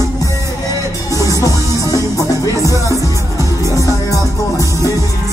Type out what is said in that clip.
Мы снова не спим, пока весь рассвет. Я знаю одно, наше время.